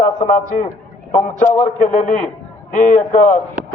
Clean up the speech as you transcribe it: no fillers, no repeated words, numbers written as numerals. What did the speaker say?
शासनाची तुमच्यावर केलेली ही एक.